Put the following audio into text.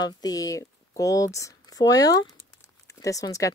Of the gold foil. This one's got